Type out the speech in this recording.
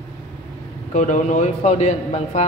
Cầu đấu nối phao điện bằng phao.